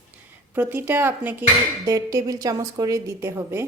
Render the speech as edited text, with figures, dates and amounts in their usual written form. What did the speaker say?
প্রতিটা আপনাকে 1.5 টেবিল চামচ করে দিতে হবে।